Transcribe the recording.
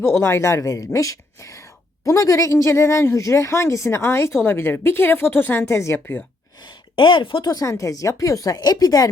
Olaylar verilmiş. Buna göre incelenen hücre hangisine ait olabilir? Bir kere fotosentez yapıyor. Eğer fotosentez yapıyorsa epidermis.